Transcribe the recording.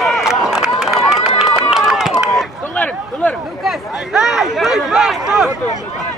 Don't let him. Don't let him. Lucas. Hey, play faster!